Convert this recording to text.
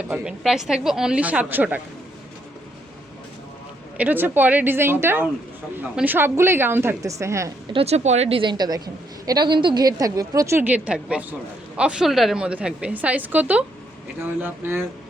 পারবেন। প্রাইস থাকবে অনলি 700 টাকা। এটা হচ্ছে পরের ডিজাইনটা। গাউন, সব গাউন। মানে সবগুলোই গাউন থাকতেছে। হ্যাঁ, এটা হচ্ছে পরের ডিজাইনটা দেখেন, এটাও কিন্তু ঘের থাকবে, প্রচুর ঘের থাকবে। Off shoulder. Of শোল্ডারের মধ্যে থাকবে। সাইজ কত? এটা হলো আপনার